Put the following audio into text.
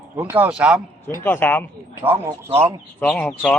093 093 262 262